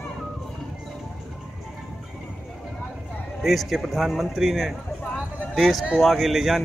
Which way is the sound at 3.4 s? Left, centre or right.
Centre.